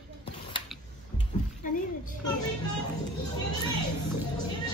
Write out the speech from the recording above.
I need a chair.